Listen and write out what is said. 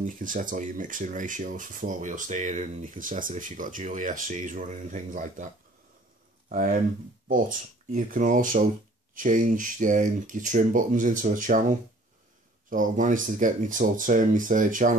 You can set all your mixing ratios for four-wheel steering, and you can set it if you've got dual ESCs running and things like that. But you can also change your trim buttons into a channel. So I've managed to get me to turn my third channel.